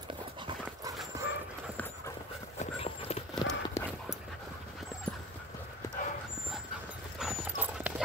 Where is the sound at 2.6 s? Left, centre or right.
Left.